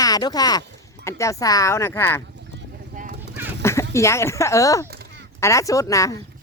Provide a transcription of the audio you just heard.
ดูค่ะ อันเจ้าสาวนะคะ อีหยัง เออ อันนั้นชุดนะ